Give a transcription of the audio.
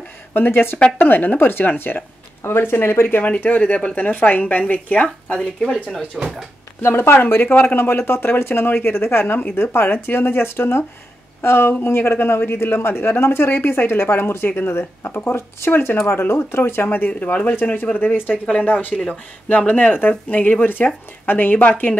ഒന്ന് ജസ്റ്റ് പെട്ടെന്ന് തന്നെ ഒന്ന് പൊരിച്ച് കാണിച്ചു തരാം. അപ്പോൾ വെളിച്ചെണ്ണയിൽ പൊരിക്കാൻ വേണ്ടിയിട്ട് ഒരു ഇതേപോലെ തന്നെ ഫ്രൈങ് പാൻ വെക്കുക, അതിലേക്ക് വെളിച്ചെണ്ണ ഒഴിച്ച് കൊടുക്കുക. നമ്മൾ പഴംപൊരിയൊക്കെ വറക്കണ പോലെ അത്ര വെളിച്ചെണ്ണ ഒന്നും ഒഴിക്കരുത്, കാരണം ഇത് പഴം ഇച്ചിരി ഒന്ന് ജസ്റ്റ് ഒന്ന് മുങ്ങിക്കിടക്കുന്ന രീതിയിലും മതി. കാരണം നമ്മൾ ചെറിയ പീസായിട്ടല്ലേ പഴം മുറിച്ചേക്കുന്നത്. അപ്പോൾ കുറച്ച് വെളിച്ചെണ്ണ പാടുള്ളൂ, ഇത്ര ഒഴിച്ചാൽ മതി. ഒരുപാട് വെളിച്ചെണ്ണ ഒഴിച്ച് വെറുതെ വേസ്റ്റാക്കി കളയേണ്ട ആവശ്യമില്ലല്ലോ. നമ്മൾ നേരത്തെ നെയ്യിൽ പൊരിച്ച ആ നെയ്യ് ബാക്കിയുണ്ട്.